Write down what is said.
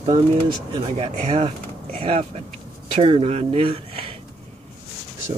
Thumb is, and I got half a turn on that. So.